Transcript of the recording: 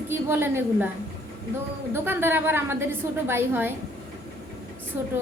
কি বলেন এগুলা? দোকানদার আবার আমাদের ছোট ভাই হয়, ছোট।